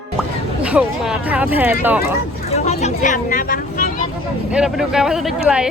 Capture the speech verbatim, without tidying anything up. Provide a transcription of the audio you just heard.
เรามาท่าแพต่อ เดี๋ยวเราไปดูกันว่าจะได้กินอะไร